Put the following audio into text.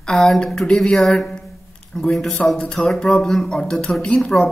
And today we are going to solve the third problem or the 13th problem.